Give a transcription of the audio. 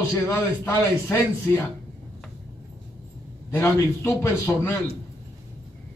Sociedad está la esencia de la virtud personal.